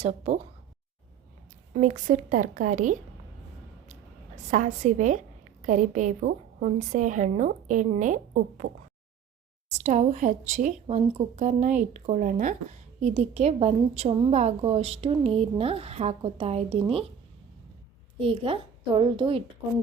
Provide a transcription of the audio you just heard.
ಸೊಪ್ಪು, ಮಿಕ್ಸ್ಡ್ ತರಕಾರಿ, ಸಾಸಿವೆ, ಕರಿಬೇವು, ಹುಣಸೆಹಣ್ಣು, ಎಣ್ಣೆ, ಉಪ್ಪು. ಸ್ಟವ್ ಹಚ್ಚಿ ಒಂದು ಕುಕ್ಕರ್ನ ಇಟ್ಕೊಳ್ಳೋಣ. ಇದಕ್ಕೆ ಒಂದು ಚೊಂಬಾಗುವಷ್ಟು ನೀರನ್ನ ಹಾಕೋತಾ ಇದ್ದೀನಿ. ಈಗ ತೊಳೆದು ಇಟ್ಕೊಂಡು.